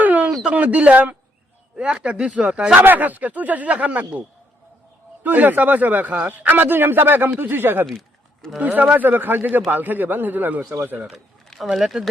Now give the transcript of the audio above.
তখন দিলাম। একটা দিছ তাই। চাবাই খাসকে, তুই চুষা খান নাকবো। তুই না চাবা চাবা খাস। আমার জিনিস আমি চাবাই খাম, তুই চুষা খাবি। তুই চাবা চাবা খাস দেখে বাল থেকে বাল, সেজন্য আমি চাবা চাবা খাই। আমার লেটার।